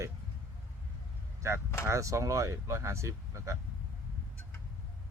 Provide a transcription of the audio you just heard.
จากขา200 150แล้วก็